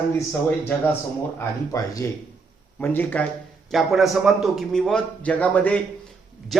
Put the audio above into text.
चांगली सवय जगासमोर आली पाहिजे. म्हणजे काय की आपण असं म्हणतो की मी व जगामध्ये.